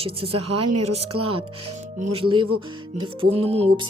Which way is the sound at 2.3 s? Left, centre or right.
Centre.